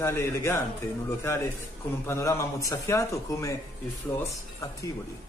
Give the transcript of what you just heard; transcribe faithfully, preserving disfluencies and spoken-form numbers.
Elegante, in un locale con un panorama mozzafiato come il Floss a Tivoli.